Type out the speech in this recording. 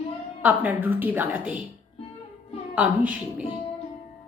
আপনার রুটি বানাতে। আমি সেই মেয়ে।